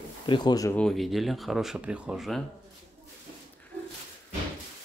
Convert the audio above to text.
Прихожую вы увидели, хорошая прихожая.